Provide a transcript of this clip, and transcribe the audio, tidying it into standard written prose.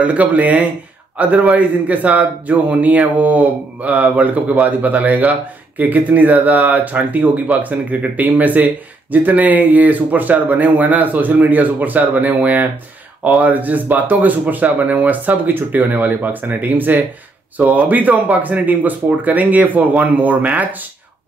World cup ले आए, otherwise इनके साथ जो होनी है वो वर्ल्ड कप के बाद ही पता लगेगा कि कितनी ज़्यादा छांटी होगी पाकिस्तानी क्रिकेट टीम में से। जितने ये सुपरस्टार बने हुए हैं ना, social media superstar बने हुए हैं और जिस बातों के सुपरस्टार बने हुए हैं, सब की छुट्टी होने वाली है पाकिस्तानी टीम से। सो अभी तो हम पाकिस्तानी टीम को सपोर्ट करेंगे for one more match.